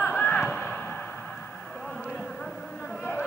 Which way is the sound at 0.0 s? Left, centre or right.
Centre.